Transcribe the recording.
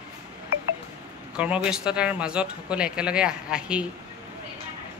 কৰ্মব্যস্ততাৰ মাজত সকলোৱে একেলগে আহি।